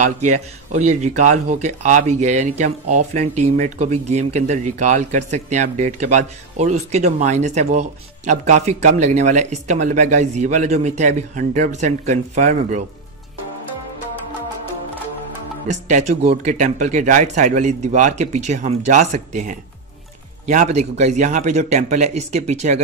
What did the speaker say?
किया है और ये रिकॉल होके आ भी गया, यानी कि हम ऑफलाइन टीममेट को भी गेम के अंदर रिकॉल कर सकते हैं अपडेट के बाद, और उसके जो माइनस है वो अब काफ़ी कम लगने वाला है। इसका मतलब है गाइस ये वाला जो मिथ है अभी 100% कंफर्म है ब्रो। स्टैचू गॉड के टेम्पल के राइट साइड वाली दीवार के पीछे हम जा सकते हैं। यहाँ पे देखो गाइस, यहाँ पे जो टेम्पल है इसके पीछे अगर